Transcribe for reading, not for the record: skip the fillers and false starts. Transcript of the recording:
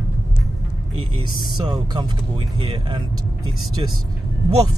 It is so comfortable in here, and it's just